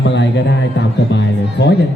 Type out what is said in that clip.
อะไรก็ได้ตามสบายเลย ขออย่าง